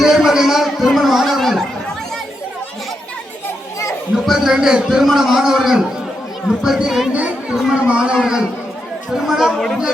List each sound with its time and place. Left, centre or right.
0.0 s a sound: centre
0.9 s chatter: centre
4.1 s a man's voice: centre
7.1 s a man's voice: centre